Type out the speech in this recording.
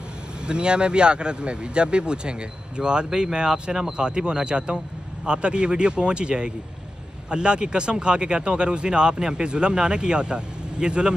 दुनिया में भी आखिरत में भी, जब भी पूछेंगे। जवाद भाई, मैं आपसे ना मुखातिब होना चाहता हूँ, आप तक ये वीडियो पहुँच ही जाएगी। अल्लाह की कसम खा के कहता हूँ, अगर उस दिन आपने हम पे जुल्म ना किया होता, ये जुल्म।